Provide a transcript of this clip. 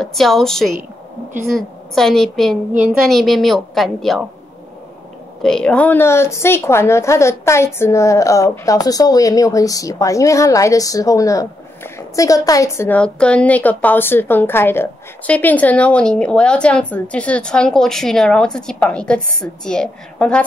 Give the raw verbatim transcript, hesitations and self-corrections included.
胶水就是在那边粘在那边没有干掉。对，然后呢，这一款呢，它的袋子呢，呃，老实说，我也没有很喜欢，因为它来的时候呢，这个袋子呢跟那个包是分开的，所以变成呢，我里面我要这样子就是穿过去呢，然后自己绑一个死结，然后它。